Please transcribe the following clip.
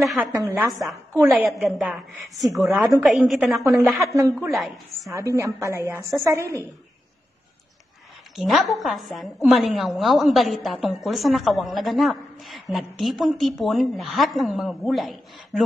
Lahat ng lasa, kulay at ganda. Siguradong kainggitan ako ng lahat ng gulay, sabi ni Ampalaya sa sarili. Kinabukasan, umalingawngaw ang balita tungkol sa nakawang naganap. Nagtipon-tipon lahat ng mga gulay.